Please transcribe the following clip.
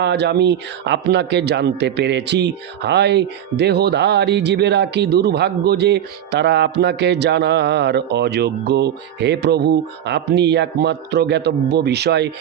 আজ আমি আপনাকে জানতে পেরেছি। হায়, দেহধারী জীবেরা কি দুর্ভাগ্য যে তারা আপনাকে জানার অযোগ্য। হে প্রভু, আপনি একমাত্র জ্ঞাতব্য বিষয়।